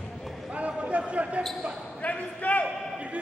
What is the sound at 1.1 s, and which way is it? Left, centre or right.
Basketball bounce, right.